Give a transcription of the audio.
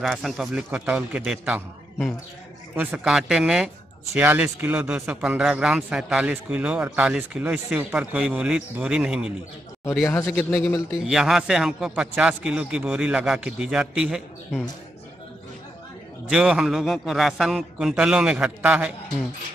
Ration public को तौल के देता हूँ। उस कांटे में 46 kilo 215 ग्राम, 47 किलो, 48 किलो, इससे ऊपर कोई बोरी नहीं मिली। और यहाँ से कितने की मिलती है? यहाँ से हमको 50 किलो की बोरी लगा के दी जाती है। जो हम लोगों को राशन कुंटलों में घटता है।